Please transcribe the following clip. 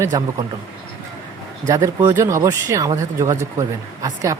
Jumbo condom. যাদের প্রয়োজন অবশ্যই আমাদের সাথে যোগাযোগ করবেন। আজকে।